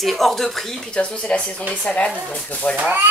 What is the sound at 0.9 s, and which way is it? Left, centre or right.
Speech, centre.